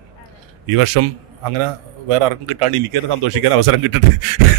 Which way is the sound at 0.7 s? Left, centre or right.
Right.